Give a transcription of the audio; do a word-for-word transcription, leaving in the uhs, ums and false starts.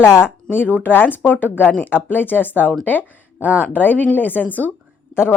అలా మీరు ట్రాన్స్పోర్ట్కి కానీ అప్లై చేస్తూ ఉంటే డ్రైవింగ్ లైసెన్సు తర్వాత.